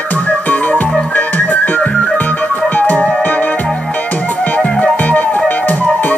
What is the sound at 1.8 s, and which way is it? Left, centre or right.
Music, centre.